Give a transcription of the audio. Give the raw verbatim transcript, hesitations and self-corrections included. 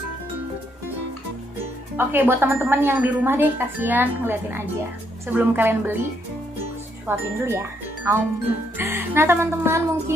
Oke, buat teman-teman yang di rumah deh, kasihan ngeliatin aja. Sebelum kalian beli, suapin dulu ya. Nah teman-teman, mungkin.